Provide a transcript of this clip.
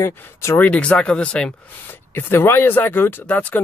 To read exactly the same. If the rayas are good, that's going